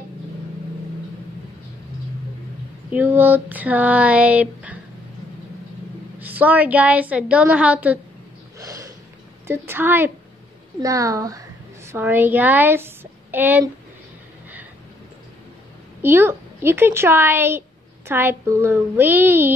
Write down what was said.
You will type. Sorry guys, I don't know how to type now. Sorry guys. And you can try type Luigi.